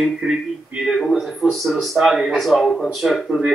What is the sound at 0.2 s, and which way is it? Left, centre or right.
Speech, right.